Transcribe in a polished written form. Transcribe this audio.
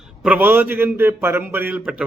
പ്രവാചകന്റെ പരമ്പരയിൽപ്പെട്ടവരാണ്.